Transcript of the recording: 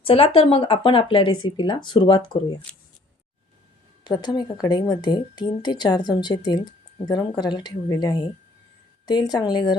चला तर मग आपण आपल्या रेसिपीला सुरुवात करूया. प्रथम एका कढईमध्ये 3 ते 4 चमचे तेल गरम करायला ठेवलेले आहे. तेल चांगले गरम.